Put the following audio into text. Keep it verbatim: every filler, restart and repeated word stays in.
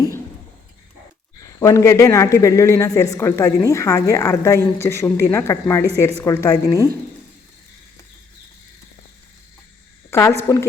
ಒಂದು ಗೆಡ್ಡೆ ನಾಟಿ ಬೆಳ್ಳುಳ್ಳಿನ ಸೇರಿಸ್ಕೊಳ್ತಾ ಇದ್ದೀನಿ. ಹಾಗೆ ಅರ್ಧ ಇಂಚು ಶುಂಠಿನ ಕಟ್ ಮಾಡಿ ಸೇರಿಸ್ಕೊಳ್ತಾ ಇದ್ದೀನಿ. ಕಾಲು ಸ್ಪೂನ್.